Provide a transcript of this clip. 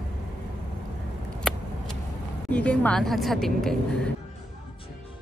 已經晚黑7點幾。